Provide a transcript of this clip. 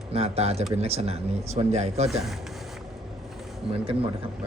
หน้าตาจะเป็นลักษณะนี้ ส่วนใหญ่ก็จะ เหมือนกันหมดครับ